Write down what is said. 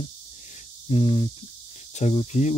자극.